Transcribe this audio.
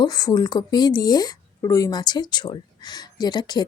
ফুলকপি দিয়ে রুই মাছের ঝোল, যেটা খেতে।